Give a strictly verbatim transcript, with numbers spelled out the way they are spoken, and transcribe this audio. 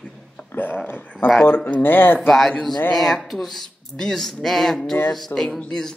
Mas por neto, vários bisneto. Netos, bisnetos, Bisnetos. Tem um bisneto.